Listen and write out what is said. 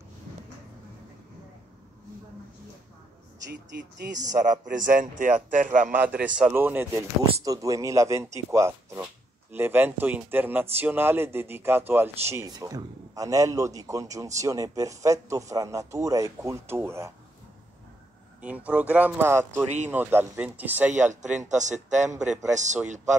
GTT sarà presente a Terra Madre Salone del Gusto 2024, l'evento internazionale dedicato al cibo, anello di congiunzione perfetto fra natura e cultura. In programma a Torino dal 26 al 30 settembre presso il Parco.